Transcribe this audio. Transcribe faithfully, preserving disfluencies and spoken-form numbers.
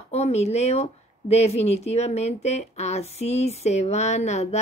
O mi Leo, definitivamente así se van a dar.